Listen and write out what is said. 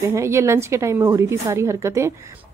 हैं। ये लंच के टाइम में हो रही थी सारी हरकतें।